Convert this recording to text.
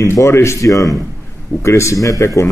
Embora este ano o crescimento econômico